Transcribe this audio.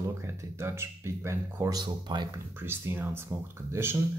Look at the Dutch Big Bend Corso pipe in pristine unsmoked condition.